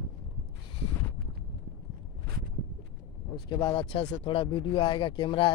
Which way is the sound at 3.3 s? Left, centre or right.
Left.